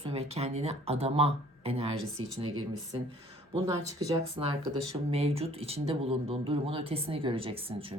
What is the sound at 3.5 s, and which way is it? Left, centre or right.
Speech, centre.